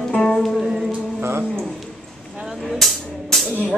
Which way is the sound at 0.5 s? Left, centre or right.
Centre.